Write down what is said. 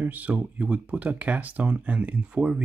So you would put a cast on, and in 4v